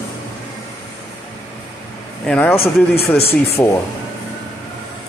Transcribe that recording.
And I also do these for the C4.